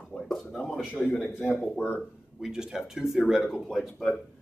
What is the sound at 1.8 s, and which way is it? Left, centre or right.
Speech, left.